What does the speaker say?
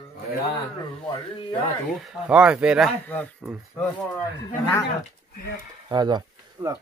Rồi về đây. Ừ. À, rồi.